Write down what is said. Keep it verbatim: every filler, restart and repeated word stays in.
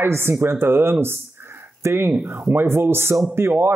De cinquenta anos têm uma evolução pior.